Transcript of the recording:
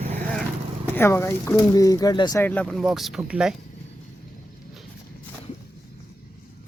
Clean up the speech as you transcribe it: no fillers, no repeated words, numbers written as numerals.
हे बघा, इकडून बी इकडल्या साईडला पण बॉक्स फुटलाय.